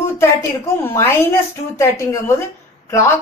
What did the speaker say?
230 இருக்கும். மைனஸ் 230ங்கும் போது கிளாக்.